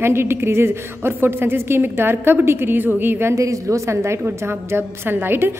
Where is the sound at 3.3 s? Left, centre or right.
Right.